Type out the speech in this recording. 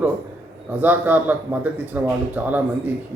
రజాకార్లకు మద్దతు ఇచ్చిన వాళ్ళు చాలామంది.